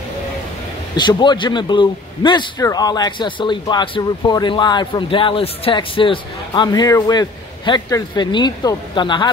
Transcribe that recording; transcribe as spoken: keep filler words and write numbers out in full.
It's your boy Jimmy Blue, Mister All Access Elite Boxing, reporting live from Dallas, Texas. I'm here with Hector Finito Tanajara.